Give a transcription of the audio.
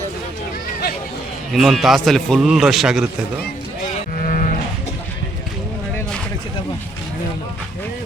ಇನ್ನೊಂದು ತಾಸಲ್ಲಿ full rush ಆಗಿರುತ್ತೆ ಇದು.